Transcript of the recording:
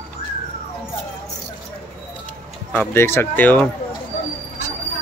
आप देख सकते हो।